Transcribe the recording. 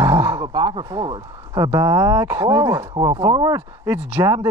You want to go back or forward? Back, forward. Maybe? Well, forward. It's jammed.